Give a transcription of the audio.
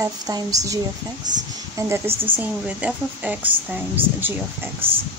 F times g of x, and that is the same with f of x times g of x.